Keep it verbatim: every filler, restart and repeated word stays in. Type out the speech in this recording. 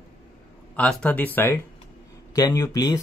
Aastha this side, can you please.